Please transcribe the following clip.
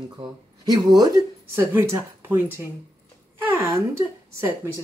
He would, said Rita, pointing. And, said Mrs.